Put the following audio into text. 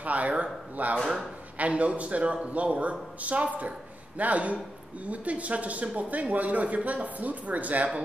Higher, louder, and notes that are lower, softer. Now, you would think such a simple thing. Well, you know, if you're playing a flute, for example,